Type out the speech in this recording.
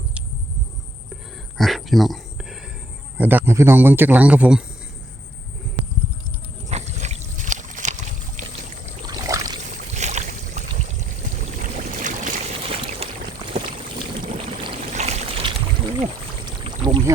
อ่ะ พี่น้อง ดักให้พี่น้องเบิ่งจักหลังครับผม โอ้ ลมแฮ